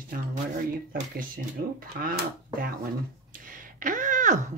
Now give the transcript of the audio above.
On what are you focusing? Ooh, pop that one. Ow!